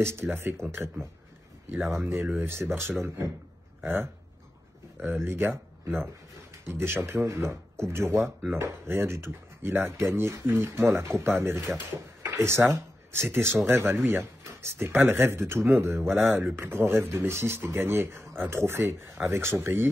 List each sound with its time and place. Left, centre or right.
0.0 s speech: right